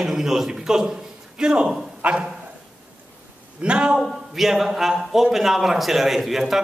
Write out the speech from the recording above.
Luminosity, because, you know, now we have open our accelerator. We have